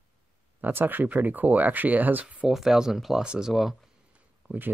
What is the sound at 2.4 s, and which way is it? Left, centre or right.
Speech, centre.